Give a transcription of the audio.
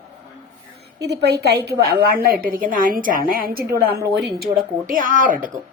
ഇതിപ്പോൾ ഈ കൈക്ക് വണ്ണം ഇട്ടിരിക്കുന്ന 5 ആണ്. 5-ന്റെ കൂടെ നമ്മൾ 1 ഇഞ്ച് കൂടെ കൂട്ടി 6 എടുക്കും.